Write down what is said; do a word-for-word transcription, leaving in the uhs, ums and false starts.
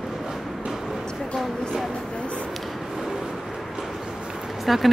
If I go on this side like this. It's not gonna.